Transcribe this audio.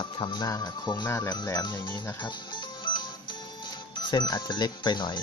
ทำหน้าโค้งหน้าแหลมๆอย่างนี้นะครับ เส้นอาจจะเล็กไปหน่อย